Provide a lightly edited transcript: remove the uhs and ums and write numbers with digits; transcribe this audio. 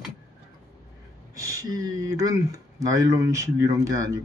실은 나일론 실 이런 게 아니고.